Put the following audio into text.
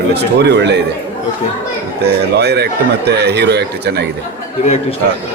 Story ಒಳ್ಳೆ ಇದೆ. ಮತ್ತು ಲಾಯರ್ ಆ್ಯಕ್ಟ್ ಮತ್ತು ಹೀರೋ ಆ್ಯಕ್ಟ್ ಚೆನ್ನಾಗಿದೆ. ಹೀರೋ ಆ್ಯಕ್ಟ್ ಇಷ್ಟ.